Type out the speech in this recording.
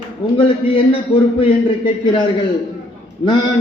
உங்களுக்கு என்ன பொறுப்பு என்று கேட்கிறார்கள். நான்.